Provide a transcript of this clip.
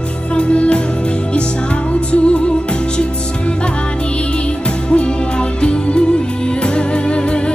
From love is how to treat somebody who outdo you.